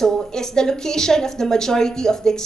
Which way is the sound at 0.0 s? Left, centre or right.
Centre.